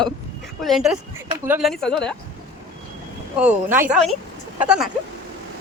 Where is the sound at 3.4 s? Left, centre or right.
Centre.